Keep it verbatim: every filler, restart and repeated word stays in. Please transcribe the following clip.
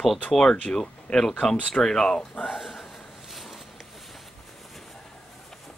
Pull towards you, it'll come straight out.